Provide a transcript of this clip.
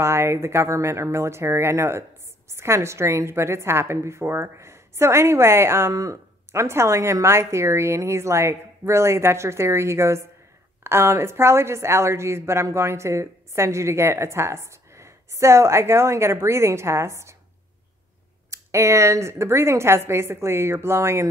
By the government or military. I know it's kind of strange, but it's happened before. So anyway, I'm telling him my theory, and he's like, really, that's your theory? He goes, it's probably just allergies, but I'm going to send you to get a test. So I go and get a breathing test. And the breathing test, basically, you're blowing in